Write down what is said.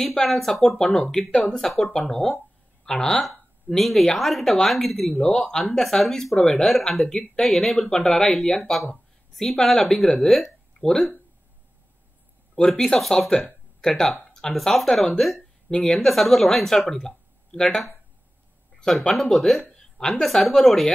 C panel support பண்ணும், கிட்டை வந்து support பண்ணும். ஆனால் நீங்க யார்கிட்ட வாங்கியிருக்கிறீங்களோ அந்த சர்வீஸ் ப்ரொவைடர் அந்த கிட்டை எனேபிள் பண்றாரா இல்லையான்னு பார்க்கணும். சி பேனல் அப்படிங்கிறது ஒரு piece of software, கரெக்டா? அந்த சாஃப்ட்வேரை வந்து நீங்க எந்த சர்வர்ல வேணா இன்ஸ்டால் பண்ணிக்கலாம், கரெக்டா? சாரி, பண்ணும்போது அந்த சர்வரோடைய